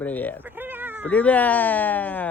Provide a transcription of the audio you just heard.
Привет. Привет!